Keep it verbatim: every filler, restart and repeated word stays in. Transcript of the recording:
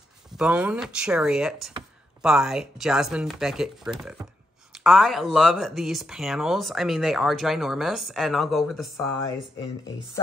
Bone Chariot by Jasmine Becket Griffith. I love these panels. I mean, they are ginormous, and I'll go over the size in a second.